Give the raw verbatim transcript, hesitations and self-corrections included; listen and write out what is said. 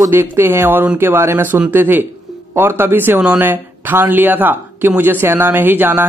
देखते हैं और उनके बारे में सुनते थे और तभी से उन्होंने ठान लिया था कि मुझे सेना में ही जाना।